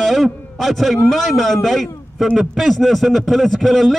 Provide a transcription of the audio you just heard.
I take my mandate from the business and the political elite.